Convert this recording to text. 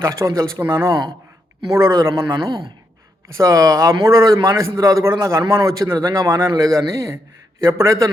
కష్టం అని తెలుసుకున్నానో మూడో రోజు రమ్మన్నాను. సో ఆ మూడో రోజు మానేసిన తర్వాత కూడా నాకు అనుమానం వచ్చింది, నిజంగా మానాను లేదని. ఎప్పుడైతే